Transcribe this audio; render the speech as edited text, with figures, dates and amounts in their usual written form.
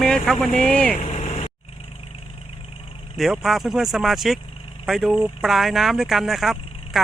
มตรครับวันนี้ เดี๋ยวพาเพื่อนๆสมาชิกไปดูปลายน้ำด้วยกันนะครับ